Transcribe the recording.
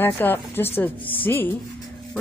Back up just to see.